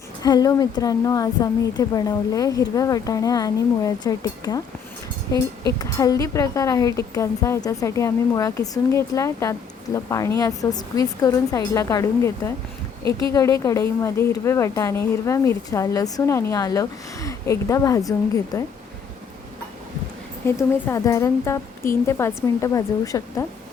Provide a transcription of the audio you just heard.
Hello मित्रांनो, आज आम्ही इथे बनवले हिरव्या वाटाण्या आणि मुळ्याच्या टिक्क्या. हे एक हेल्दी प्रकार आहे टिक्क्यांचा. ह्याच्यासाठी आम्ही मुळा किसून घेतला आहे, त्यातलं पाणी असं स्क्वीज करून साईडला काढून घेतो आहे. एकीकडे कढईमध्ये हिरवे वाटाणे, हिरव्या मिरच्या, लसूण आणि आलं एकदा भाजून घेतो आहे. हे तुम्ही साधारणतः 3 ते 5 मिनटं भाजवू शकता.